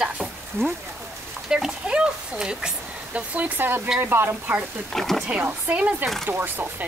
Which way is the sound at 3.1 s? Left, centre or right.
Right.